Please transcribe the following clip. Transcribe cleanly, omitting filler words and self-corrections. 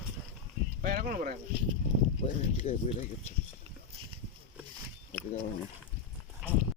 Bayar kono baraya. Bayar, bayar, bayar.